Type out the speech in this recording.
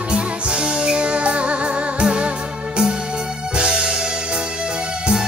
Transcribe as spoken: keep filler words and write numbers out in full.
名声。